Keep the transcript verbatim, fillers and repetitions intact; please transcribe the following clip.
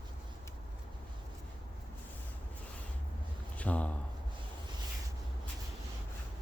자.